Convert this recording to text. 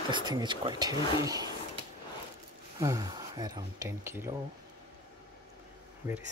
This thing is quite heavy, around 10 kilo. Very.